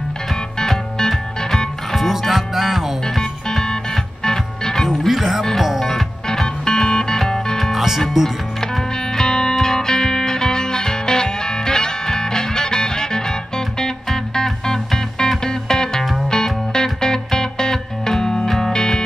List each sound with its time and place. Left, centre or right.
0.6 s music: centre
1.9 s music: centre
3.2 s music: centre
4.8 s music: centre
5.8 s music: centre
6.2 s music: centre
7.7 s music: centre
8.9 s music: centre